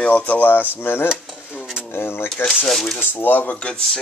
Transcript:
Meal at the last minute. And like I said, we just love a good